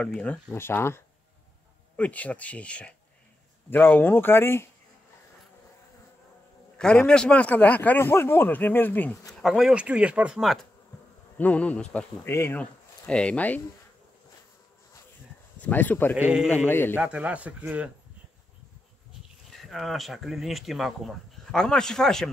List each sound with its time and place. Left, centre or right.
0.0 s speech: centre
0.6 s speech: left
2.0 s speech: centre
3.7 s speech: left
6.8 s speech: centre
9.3 s speech: centre
10.4 s speech: centre
11.3 s speech: centre
12.3 s speech: left
12.5 s speech: centre
15.6 s speech: left
17.0 s speech: centre
19.5 s speech: centre